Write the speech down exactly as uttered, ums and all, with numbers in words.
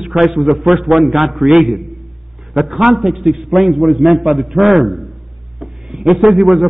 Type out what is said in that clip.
Christ was the first one God created. The context explains what is meant by the term. It says he was the